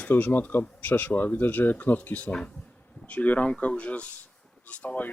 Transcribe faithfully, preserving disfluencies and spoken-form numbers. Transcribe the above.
To już matka przeszła, widać, że knotki są. Czyli ramka już jest, została.